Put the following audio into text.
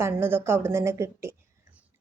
കണ്ണും ഇതൊക്കെ അവിടെ നിന്ന് തന്നെ കിട്ടി.